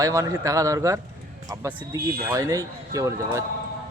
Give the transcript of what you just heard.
ভয় মানুষের থাকা দরকার। আব্বাস সিদ্দিকির ভয় নেই, কে বলেছে ভয়?